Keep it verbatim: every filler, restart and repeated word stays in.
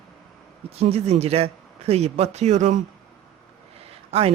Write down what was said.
İkinci zincire tığı batıyorum. Aynı.